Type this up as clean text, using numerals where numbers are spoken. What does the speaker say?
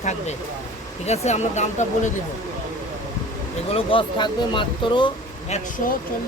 থাকবে, ঠিক আছে? আমরা দামটা বলে দিব। এগুলো গজ থাকবে মাত্র 140।